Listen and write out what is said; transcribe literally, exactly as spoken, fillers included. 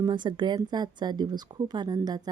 तुम्हा सगळ्यांचा आजचा दिवस खूप आनंदाचा.